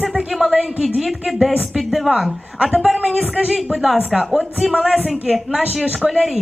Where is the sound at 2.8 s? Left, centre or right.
Centre.